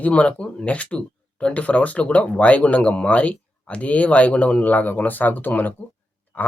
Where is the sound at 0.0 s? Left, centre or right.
Left.